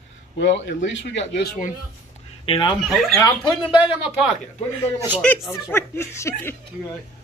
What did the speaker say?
Well, at least we got this one. And I'm putting it back in my pocket. Putting it back in my pocket. I'm sorry. Okay.